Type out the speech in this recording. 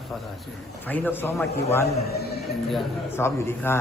ไฟต์เราซ้อมมากี่วัน 1 เดือน ซ้อมอยู่ที่ค่าย